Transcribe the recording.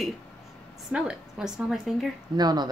Smell it. Want to smell my finger? No, no.